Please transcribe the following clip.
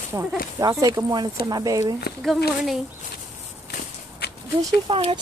Y'all say good morning to my baby. Good morning. Did she find her?